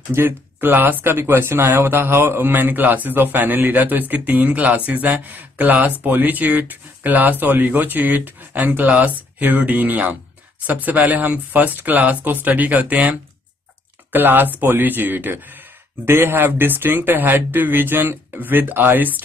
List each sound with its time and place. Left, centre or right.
0.1 s speech: right
14.1 s speech: right